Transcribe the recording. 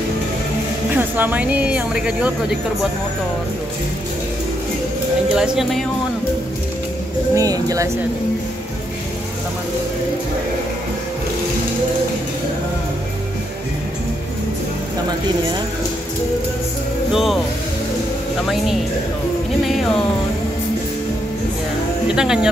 Selama ini yang mereka jual proyektor buat motor tuh. Yang jelasnya neon. Nih yang jelasnya nih. Kita matiin. Kita matiin ya. Tuh. Sama ini. Tuh, ini neon. Ya, kita nggak.